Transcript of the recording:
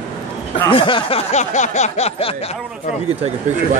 I don't want no trouble. You can take a picture by.